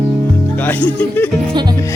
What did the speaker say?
Kai.